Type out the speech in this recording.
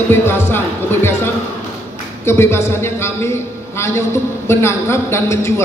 Kebebasannya kami hanya untuk menangkap dan menjual.